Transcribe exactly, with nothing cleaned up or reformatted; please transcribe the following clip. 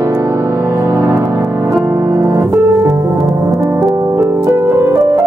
(no speech)